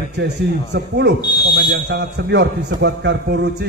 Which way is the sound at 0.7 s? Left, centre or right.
Right.